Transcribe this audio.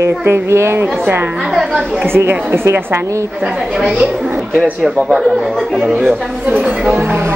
Esté bien, que siga sanito. ¿Y qué decía el papá cuando lo vio?